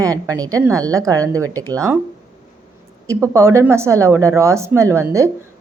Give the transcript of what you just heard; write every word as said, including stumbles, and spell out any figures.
Add பண்ணிவிட்டு நல்லா கலந்து விட்டுக்கலாம். இப்போ பவுடர் மசாலாவோட ரா ஸ்மெல் வந்து.